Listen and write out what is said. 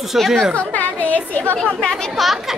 O seu dinheiro. Eu vou comprar desse, eu vou comprar pipoca.